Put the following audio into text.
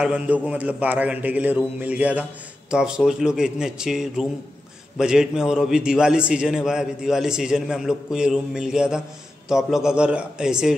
बंदों को मतलब 12 घंटे के लिए रूम मिल गया था। तो आप सोच लो कि इतनी अच्छी रूम बजट में, और अभी दिवाली सीजन है भाई, अभी दिवाली सीजन में हम लोग को ये रूम मिल गया था। तो आप लोग अगर ऐसे।